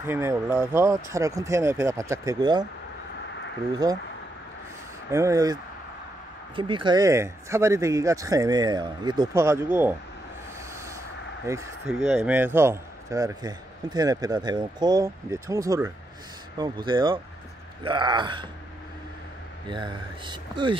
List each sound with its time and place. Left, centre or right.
0.0 s a man's voice: centre
5.1 s a man's voice: centre
11.4 s a man's voice: centre
19.7 s speech: centre